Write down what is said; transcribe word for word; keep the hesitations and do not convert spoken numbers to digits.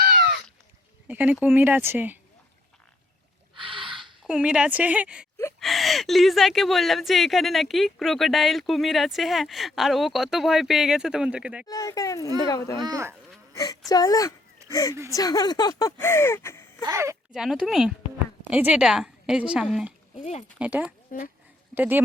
এখানে কুমির আছে, কুমির আছে। লিজাকে বললাম যে এখানে নাকি ক্রোকোডাইল কুমির আছে, হ্যাঁ, আর ও কত ভয় পেয়ে গেছে। তোমাদেরকে দেখ, এখানে দেখাবো তোমাকে। চলো চলো। জানো তুমি, এই যে এটা, এই যে সামনে এটা, এটা দিয়ে।